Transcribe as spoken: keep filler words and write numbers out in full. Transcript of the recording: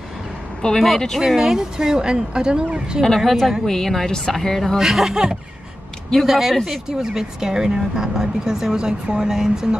But we but made it through. We made it through, and I don't know actually I love how it's like we and I just sat here the whole time. You the M fifty was a bit scary now, I can't lie, because there was like four lanes in the